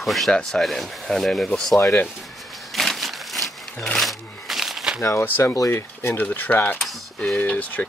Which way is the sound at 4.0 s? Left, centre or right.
Centre.